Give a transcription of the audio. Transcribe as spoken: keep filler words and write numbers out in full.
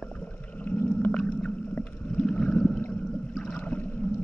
(no speech)